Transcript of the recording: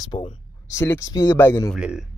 Paspò w. Si l ekspire, bay renouvle l.